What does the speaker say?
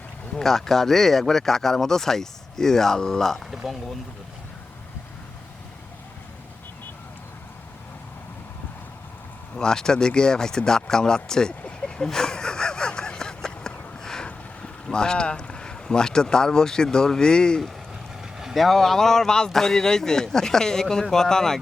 কাকা রে, একবারে কাকার মতো সাইজ। এ আল্লাহ, বঙ্গবন্ধু। মাছটা দেখে ভাইসে দাঁত কামড়াচ্ছে। মাছটা তার বসে ধরবি। দেখো আমার আবার মাছ ধরি রয়েছে, এই কোনো কথা না।